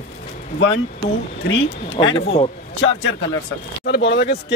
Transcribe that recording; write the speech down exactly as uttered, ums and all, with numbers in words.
One two three and four, चार चार colour sir. Sir बोला था कि।